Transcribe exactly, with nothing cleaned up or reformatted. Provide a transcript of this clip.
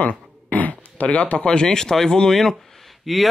Mano. Tá ligado? Tá com a gente, tá evoluindo. E